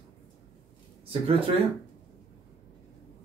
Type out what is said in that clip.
Secretary.